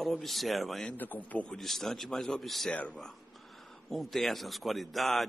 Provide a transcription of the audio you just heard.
Observa, ainda com um pouco distante, mas observa. Um tem essas qualidades.